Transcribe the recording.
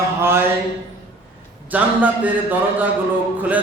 হয়, জান্নাতের দরজাগুলো খুলে।